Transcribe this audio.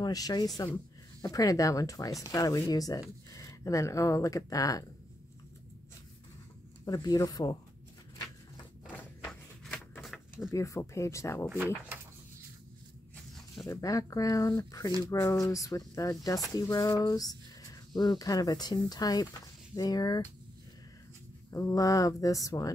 Want to show you some. I printed that one twice. I thought I would use it. And then, oh, look at that. What a beautiful page that will be. Other background, pretty rose with the dusty rose. Ooh, kind of a tin type there. I love this one.